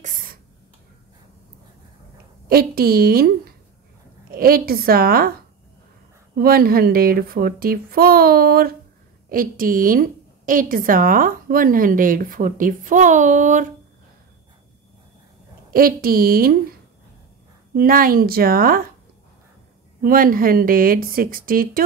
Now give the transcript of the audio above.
18 8 za 144. 18 8 za 144. 18 9 za 162.